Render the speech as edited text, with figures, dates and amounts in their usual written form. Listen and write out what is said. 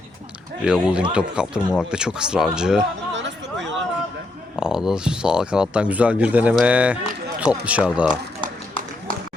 Real Building topu kaptırmamakta çok ısrarcı. Arda sağ kanattan güzel bir deneme. Top dışarıda.